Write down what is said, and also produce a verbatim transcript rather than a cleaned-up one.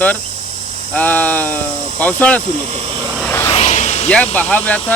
तर अ, पावसाळा सुरू होतो. या बहाव्याचा.